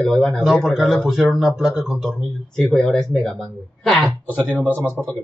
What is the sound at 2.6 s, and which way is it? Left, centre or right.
Speech, centre.